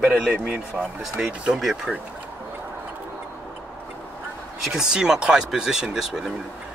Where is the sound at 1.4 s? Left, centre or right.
Centre.